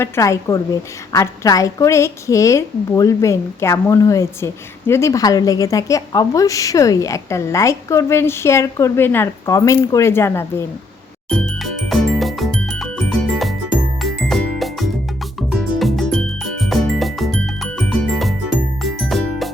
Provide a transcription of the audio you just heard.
Try করবেন আর try করে খেয়ে বলবেন কেমন হয়েছে। যদি ভালো লেগে থাকে অবশ্যই একটা লাইক করবেন, শেয়ার করবেন আর কমেন্ট করে জানাবেন।